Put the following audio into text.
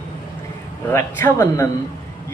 Rakshabandhan.